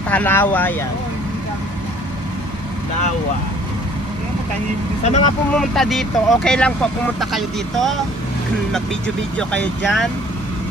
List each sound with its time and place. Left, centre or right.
0.1 s speech: centre
5.0 s speech: centre
5.5 s speech: centre